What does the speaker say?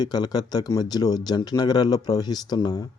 కలకత్తాకి మధ్యలో జంట నగరాల్లో ప్రవహిస్తున్న.